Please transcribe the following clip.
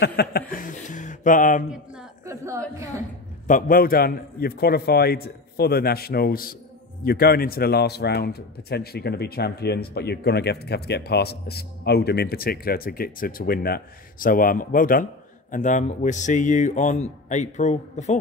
But good luck. Good luck. But well done. You've qualified for the Nationals. You're going into the last round, potentially going to be champions, but you're going to have to get past Oldham in particular to get to win that. So well done. And we'll see you on April the 4th.